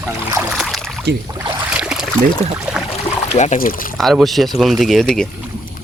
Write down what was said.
কি রে? দেখি তো হাত। আটা কই? আর বসে আছে কোন দিকে? ওদিকে।